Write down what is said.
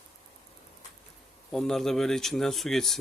Onlar da böyle içinden su geçsin.